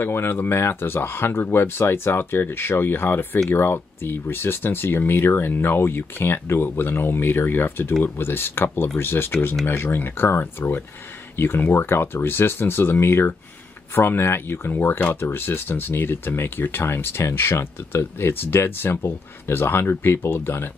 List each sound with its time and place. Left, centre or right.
0.0 s speech: left